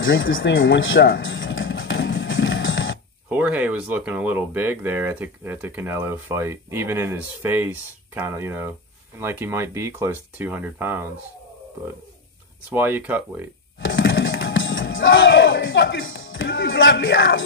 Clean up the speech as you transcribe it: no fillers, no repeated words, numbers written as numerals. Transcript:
Drink this thing in one shot. Jorge was looking a little big there at the Canelo fight, even in his face, kind of, you know, like he might be close to 200 pounds. But that's why you cut weight. Oh, fucking, you blocked me out.